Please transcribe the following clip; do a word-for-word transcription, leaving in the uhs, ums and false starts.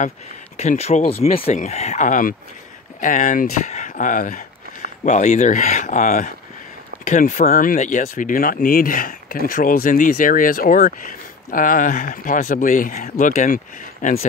Controls missing. Um, and, uh, well, either uh, confirm that, yes, we do not need controls in these areas, or uh, possibly look and, and say,